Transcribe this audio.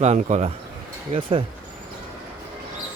Plan করা, ঠিক আছে।